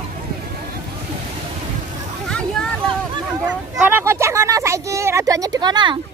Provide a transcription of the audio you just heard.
Ayo lho, mandek. Kono koceh kono saiki rada nyedek kono.